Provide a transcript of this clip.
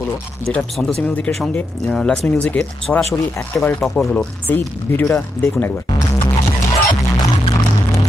হলো, যেটা সন্তোষী মিউজিকের সঙ্গে লক্ষ্মী মিউজিকের সরাসরি একেবারে টক্কর হলো, সেই ভিডিওটা দেখুন একবার।